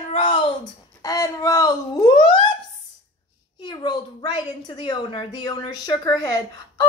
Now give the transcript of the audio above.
Rolled and rolled. Whoops! He rolled right into the owner. The owner shook her head.